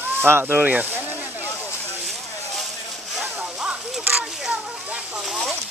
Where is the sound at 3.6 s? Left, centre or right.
Right.